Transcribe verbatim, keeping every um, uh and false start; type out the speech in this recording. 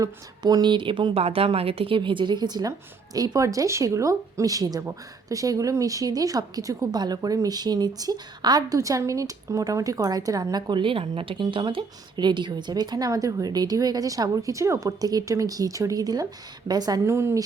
পনির এবং বাদাম আগে থেকে ভেজে রেখেছিলাম, এই পর্যায়ে সেগুলো মিশিয়ে দেবো। তো সেগুলো মিশিয়ে দিয়ে সব কিছু খুব ভালো করে মিশিয়ে নিচ্ছি। আর দু চার মিনিট মোটামুটি কড়াইতে রান্না করলেই রান্নাটা কিন্তু আমাদের রেডি হয়ে যাবে। এখানে আমাদের রেডি হয়ে গেছে সাবুর খিচুড়ি। ওপর থেকে একটু আমি ঘি ছড়িয়ে দিলাম, ব্যাস। আর নুন।